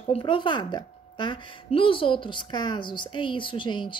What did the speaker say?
Comprovada, tá? Nos outros casos, é isso, gente.